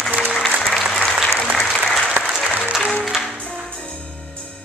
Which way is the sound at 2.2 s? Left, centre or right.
Right.